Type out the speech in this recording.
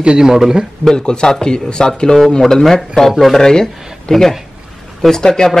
KG model है। बिल्कुल 7 kilo model में टॉप लोडर है ये, ठीक है। तो इसका क्या